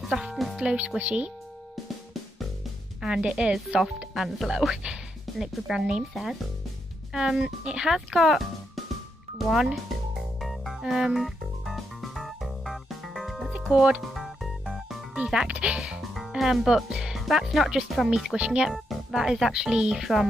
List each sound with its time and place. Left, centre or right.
0.1 s music: centre
0.7 s speech: right
3.0 s a woman's voice: centre
4.1 s speech: centre
7.1 s a woman's voice: centre
10.4 s music: centre
13.5 s music: centre
14.0 s music: centre
15.3 s speech: right
16.0 s speech: centre
18.1 s a woman's voice: centre
18.7 s a woman's voice: centre